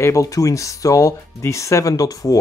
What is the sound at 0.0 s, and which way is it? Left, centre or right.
Speech, left.